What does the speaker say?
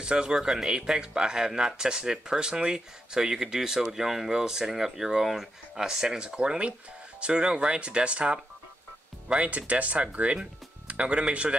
This does work on Apex, but I have not tested it personally, so you could do so with your own will, setting up your own settings accordingly. So we're going to go right into desktop grid. I'm going to make sure that